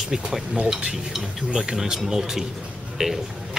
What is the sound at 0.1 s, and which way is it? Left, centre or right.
Speech, centre.